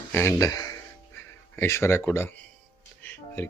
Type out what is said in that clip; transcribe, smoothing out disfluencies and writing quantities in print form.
And ಐಶ್ವರ್ಯ ಕೂಡ. Very.